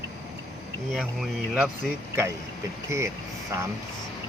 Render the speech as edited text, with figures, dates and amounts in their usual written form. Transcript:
เฮียหุยรับซื้อไก่เป็ดเทศสาม